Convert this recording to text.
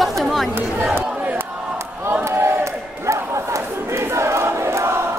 Fortement à Nîmes.